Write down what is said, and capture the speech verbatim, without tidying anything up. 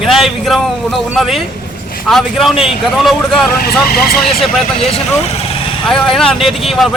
వినాయక విగ్రహం ఉన్న- ఉన్నది. ఆ విగ్రహాన్ని గతంలో కూడా రెండు మూడు సార్లు ధ్వంసం చేసే ప్రయత్నం చేసిండ్రు. అయినా నేటికి వాళ్ళ.